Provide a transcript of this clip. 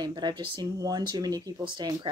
But I've just seen one too many people stay in crap.